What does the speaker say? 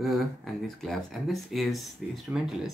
And these gloves. And this is the instrumentalist.